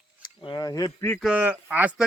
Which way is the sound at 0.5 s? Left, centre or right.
Left.